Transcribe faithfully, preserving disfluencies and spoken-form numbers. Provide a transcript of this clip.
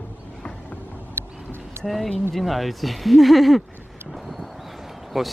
새인지는 알지. 뭐.